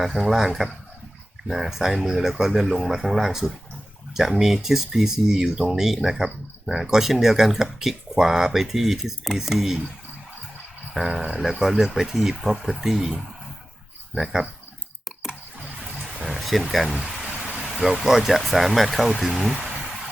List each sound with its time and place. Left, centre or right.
0.0 s speech: centre
11.2 s speech: centre
15.8 s a sound: centre
16.9 s speech: right
17.2 s a sound: centre
17.7 s speech: centre